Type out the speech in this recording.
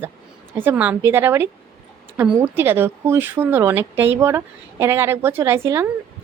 আচ্ছা মাম্পি তারা বাড়ি। মূর্তিটা দেখো খুবই সুন্দর, অনেকটাই বড়। এর আগে আরেক বছর আইছিলাম।